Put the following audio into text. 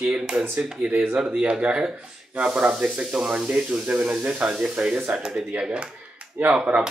Scale pencil eraser दिया गया है। यहाँ पर आप देख सकते हो Monday, Tuesday, Wednesday, Thursday, Friday, Saturday दिया गया है। यहाँ पर आप।